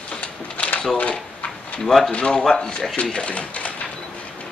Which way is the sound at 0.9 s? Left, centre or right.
Left.